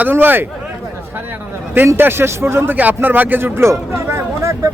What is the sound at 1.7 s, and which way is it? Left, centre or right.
A man's voice, right.